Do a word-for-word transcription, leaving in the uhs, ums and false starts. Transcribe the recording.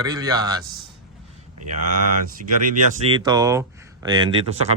Sigarilyas. Ayan, sigarilyas dito. Ayan, dito sa